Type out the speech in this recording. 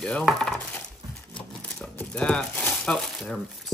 Go. Don't need that. Oh, there.